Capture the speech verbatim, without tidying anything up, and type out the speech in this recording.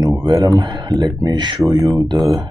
Verum. Let me show you the